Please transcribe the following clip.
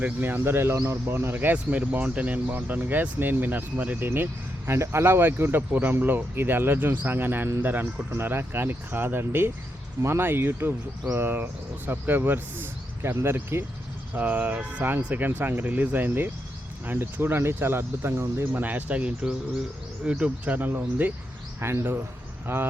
రెడ్డిని. అందరూ ఎలా ఉన్నారు? బాగున్నారు గైస్? మీరు బాగుంటే నేను బాగుంటాను గైస్. నేను మీ నరసింహారెడ్డిని. అండ్ అల వైకుంఠపురములో ఇది అల్లు అర్జున్ సాంగ్ అని అందరు అనుకుంటున్నారా? కానీ కాదండి. మన యూట్యూబ్ సబ్స్క్రైబర్స్కి అందరికీ song, second song release అయింది. అండ్ చూడండి, చాలా అద్భుతంగా ఉంది. మన హ్యాష్ ట్యాగ్ యూట్యూబ్ ఛానల్లో ఉంది. అండ్ ఆ.